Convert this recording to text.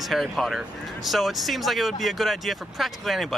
Harry Potter. So it seems like it would be a good idea for practically anybody.